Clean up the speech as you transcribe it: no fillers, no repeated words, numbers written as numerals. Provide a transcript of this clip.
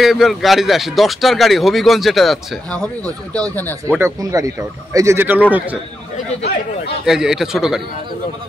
এবার গাড়িতে আসে 10টার গাড়ি হবিগঞ্জ যেটা যাচ্ছে। হ্যাঁ, হবিগঞ্জ, ওইটা ওইখানে আছে। ওটা কোন গাড়িটা? ওটা এই যে যেটা লোড হচ্ছে, এই যে এটা ছোট গাড়ি।